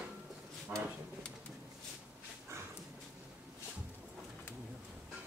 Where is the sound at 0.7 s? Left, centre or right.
Right.